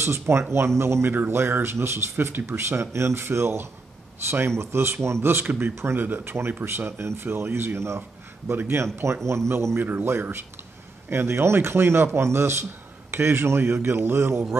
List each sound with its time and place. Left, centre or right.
0.0 s speech: right
1.1 s speech: right
6.0 s speech: right
6.3 s a man's voice: right
9.8 s speech: right